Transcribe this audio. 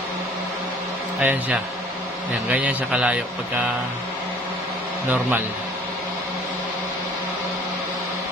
Ayan siya. Ayan, ganyan siya kalayo pagka normal.